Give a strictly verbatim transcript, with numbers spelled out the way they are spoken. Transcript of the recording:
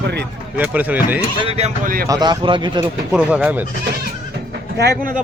व्यापारी सगळे नाही. सगळे टेम्पोवाले. आता आपण हा घेतला तर कोणाचा काय माहित. काय कोणाचा.